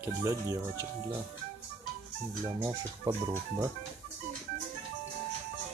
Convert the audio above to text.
Для девочек, для наших подруг, да?